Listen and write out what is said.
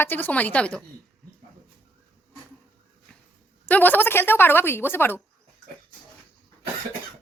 বাচ্চাকে সময় দিতে হবে তো। তুমি বসে বসে খেলতেও পারো বাপি, বসে পারো।